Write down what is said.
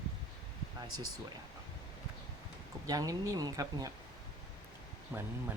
ลายสวยๆกบยางนิ่มๆครับเนี่ย เหมือน